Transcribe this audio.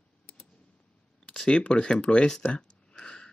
¿Sí? Por ejemplo, esta.